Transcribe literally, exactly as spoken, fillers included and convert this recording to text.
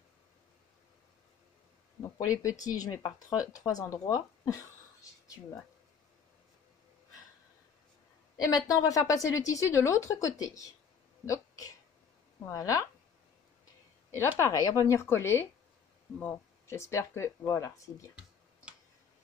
Donc pour les petits, je mets par trois, trois endroits. J'ai du mal. Et maintenant, on va faire passer le tissu de l'autre côté. Donc, voilà. Et là, pareil, on va venir coller. Bon, j'espère que... Voilà, c'est bien.